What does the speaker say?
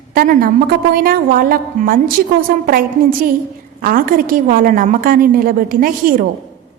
తను నమ్మకపోయినా వాళ్ళ మంచి కోసం ప్రయత్నించి ఆఖరికి వాళ్ళ నమ్మకాన్ని నిలబెట్టిన హీరో.